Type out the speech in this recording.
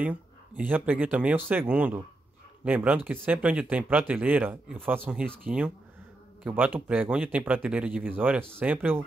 E já preguei também o segundo. Lembrando que sempre onde tem prateleira, eu faço um risquinho que eu bato o prego. Onde tem prateleira divisória, sempre eu